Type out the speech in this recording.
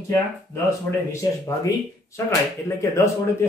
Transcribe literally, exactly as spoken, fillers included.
સંખ્યા દસ વડે નિશેષ ભાગી શકાય, એટલે કે દસ વડે તે.